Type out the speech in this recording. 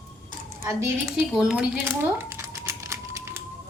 আর দিয়ে দিচ্ছি গোলমরিচের গুঁড়ো।